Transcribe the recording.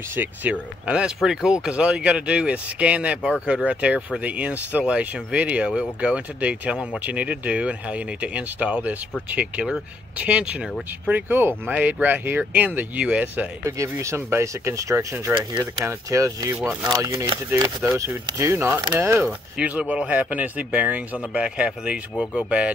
60. And that's pretty cool because all you got to do is scan that barcode right there for the installation video. It will go into detail on what you need to do and how you need to install this particular tensioner, which is pretty cool, made right here in the USA. It'll give you some basic instructions right here that kind of tells you what and all you need to do for those who do not know. Usually what will happen is the bearings on the back half of these will go bad.